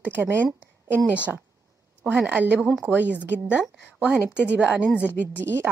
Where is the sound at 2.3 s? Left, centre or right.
Right.